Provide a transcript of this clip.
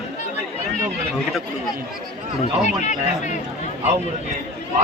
அவங்ககிட்ட கொடுங்க. கவர்மெண்ட்ல அவங்களுக்கு.